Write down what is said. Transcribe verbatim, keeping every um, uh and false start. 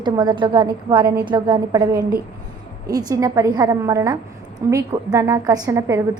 మొదట్లో కానీ పారే నీటిలో కానీ పడవేయండి. ఈ చిన్న పరిహారం వలన మీకు ధనాకర్షణ పెరుగుతుంది.